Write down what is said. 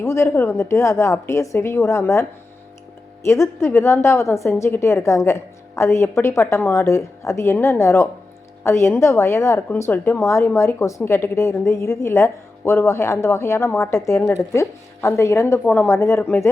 யூதர்கள் வந்துட்டு அதை அப்படியே செவியுறாமல் எதிர்த்து விதண்டாவாதம் செஞ்சுக்கிட்டே இருக்காங்க. அது எப்படிப்பட்ட மாடு, அது என்ன நிறம், அது எந்த வயதாக இருக்குன்னு சொல்லிட்டு மாறி மாறி கொஸ்டின் கேட்டுக்கிட்டே இருந்து இறுதியில் ஒரு வகை அந்த வகையான மாட்டை தேர்ந்தெடுத்து அந்த இறந்து போன மனிதர் மீது.